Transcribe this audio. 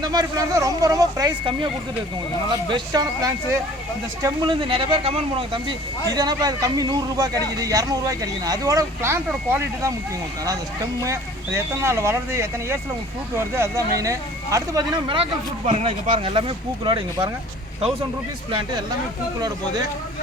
இந்த மாதிரி பிளான்ஸ் ரொம்ப ரொம்ப ப்ரைஸ் கம்மியாக கொடுத்துட்டு இருக்கோம் உங்களுக்கு. நல்லா பெஸ்ட்டான பிளான்ஸு. இந்த ஸ்டெம்முலேருந்து நிறைய பேர் கமெண்ட் பண்ணுவாங்க, தம்பி இது என்னப்பா இது கம்மி 100 ரூபாய் கிடைக்குது, 200 ரூபாய் கிடைக்குது. அதோட பிளான்ட்டோட குவாலிட்டி தான் முக்கியம் உங்களுக்கு. ஆனால் அந்த ஸ்டெம்மு அது எத்தனை நாள் வளருது, எத்தனை இயர்ஸில் உங்களுக்கு ஃப்ரூட் வருது, அதுதான் மெயின். அடுத்து பார்த்தீங்கன்னா மிராக்கல் ஃப்ரூட் பாருங்களேன். இங்கே பாருங்கள், எல்லாமே பூக்களோட. இங்கே பாருங்கள், 1000 ருபீஸ் பிளான்ட்டு எல்லாமே பூக்களோட போகுது.